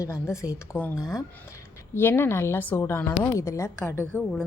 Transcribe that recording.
வந்து சேர்த்துக்கோங்க. எண்ணெய் நல்லா சூடானதும் இதில் கடுகு, உளுந்து.